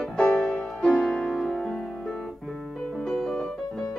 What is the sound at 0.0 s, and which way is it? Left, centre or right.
Music, centre.